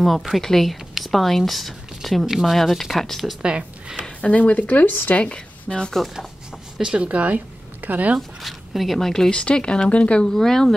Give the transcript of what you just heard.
More prickly spines to my other cactus that's there. And then with a glue stick, now I've got this little guy cut out, I'm going to get my glue stick and I'm going to go round.